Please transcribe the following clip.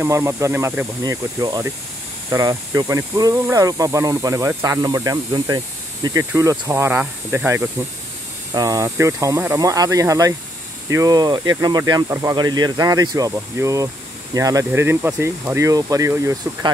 मर्मत गर्ने मात्रै भनिएको थियो अरे, तर त्यो पनि पूर्ण रूपमा बनाउनु पर्ने भयो। 4 नम्बर ड्याम जुन चाहिँ निकै ठुलो छहरा देखाएको थिएँ त्यो ठाउँमा। र म आज यहाँलाई यो 1 नम्बर ड्यामतर्फ अगाडि लिएर जाँदैछु। अब यो यहाँलाई धेरै दिनपछि हरियो परियो यो सुक्खा।